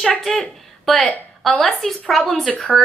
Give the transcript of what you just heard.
Checked it, but unless these problems occur.